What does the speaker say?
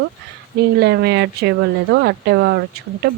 నీళ్ళు ఏమీ యాడ్ చేయలేదు, అట్టే వాడుచుకుంటే.